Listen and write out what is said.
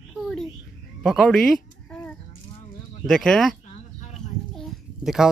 पकौड़ी देखे दिखाओ।